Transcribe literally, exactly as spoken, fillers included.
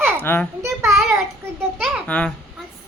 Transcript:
ఆ, అంటే పాలు పట్టుకుంటే ఆ.